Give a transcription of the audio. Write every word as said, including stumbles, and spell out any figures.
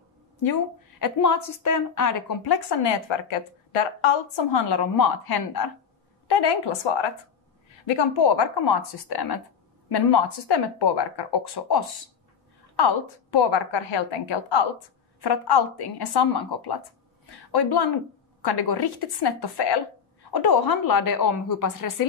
Jo, ett matsystem är det komplexa nätverket där allt som handlar om mat händer. Det är det enkla svaret. Vi kan påverka matsystemet, men matsystemet påverkar också oss. Allt påverkar helt enkelt allt, för att allting är sammankopplat. Och ibland kan det gå riktigt snett och fel, och då handlar det om hur pass resilient.